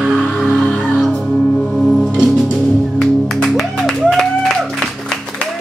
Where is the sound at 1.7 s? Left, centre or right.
Centre.